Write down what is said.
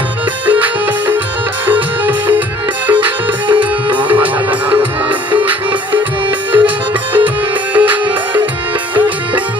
Muhammad Adnan Khan.